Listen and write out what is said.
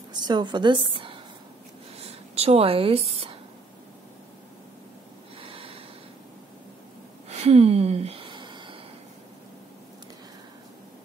So for this choice,